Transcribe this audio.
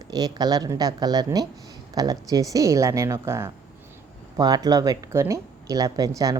ఏ colour ఉంటే ఆ కలర్ని కలెక్ట్ చేసి ఇలా నేను ఒక పాట్లో పెట్టుకొని ఇలా పెంచాను.